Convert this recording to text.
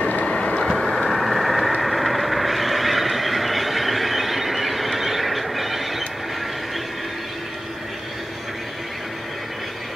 (no speech)